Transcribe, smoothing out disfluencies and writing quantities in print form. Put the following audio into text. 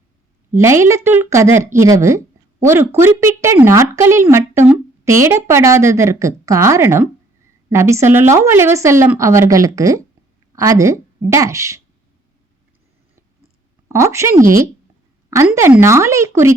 லைலத்துல் கதர் இரவு ஒரு குறிப்பிட்ட நாட்களில் மட்டும் தேடப்படாததற்கு காரணம் நபி ஸல்லல்லாஹு அலைஹி வஸல்லம் அவர்களுக்கு அது dash. Option A, அந்த நாளை குறித்த.